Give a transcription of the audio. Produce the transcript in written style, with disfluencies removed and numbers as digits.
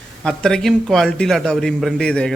അത്രയ്ക്കും ക്വാളിറ്റിയിലാട്ടോ അവർ ഇംപ്രിന്റ് ചെയ്തേക്കുന്നത്.